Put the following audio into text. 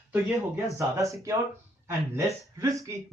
तो ये हो गया ज्यादा secure and less risky.